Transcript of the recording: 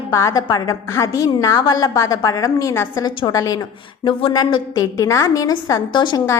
బాధపడడం, అది నా వల్ల బాధపడడం నేను అస్సలు చూడలేను. నువ్వు నన్ను తిట్టినా నేను సంతోషంగా.